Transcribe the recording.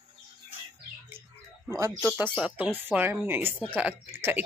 Moadto ta sa atong farm nga isa ka.